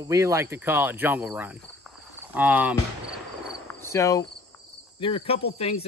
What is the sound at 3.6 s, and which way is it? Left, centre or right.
Cricket, centre.